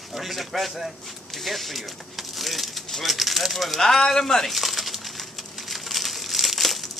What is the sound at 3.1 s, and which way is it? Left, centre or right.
Speech, centre.